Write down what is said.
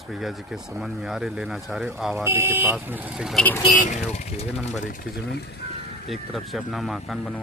भैया जी के समझ में आ रहे, लेना चाह रहे, आबादी के पास में जिसे घर वर बनाने योग्य है। नंबर 1 की ज़मीन, एक तरफ से अपना मकान बनवा।